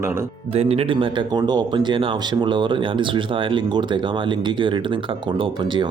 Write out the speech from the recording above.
ആണ്. ദെന്നിന് demat account open ചെയ്യാൻ ആവശ്യമുള്ളവർ ഞാൻ ഡിസ്ക്രിപ്ഷൻ താഴെ ലിങ്ക് കൊടുത്തേക്കാം. ആ ലിങ്കിൽ കയറിയിട്ട് നിങ്ങൾക്ക് അക്കൗണ്ട് ഓപ്പൺ ചെയ്യാം.